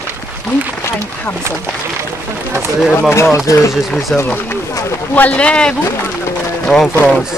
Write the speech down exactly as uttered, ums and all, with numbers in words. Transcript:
Maman, je suis ça va. Où allez-vous? En France.